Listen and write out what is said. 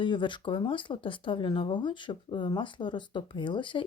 Додаю вершкове масло та ставлю на вогонь, щоб масло розтопилося.